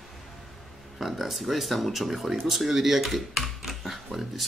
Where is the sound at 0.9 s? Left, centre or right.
Centre.